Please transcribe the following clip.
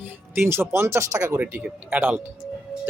350 টাকা করে ticket adult.